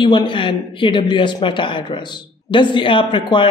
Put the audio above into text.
Even an AWS meta address. Does the app require